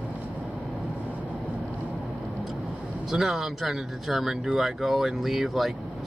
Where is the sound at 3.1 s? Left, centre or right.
Centre.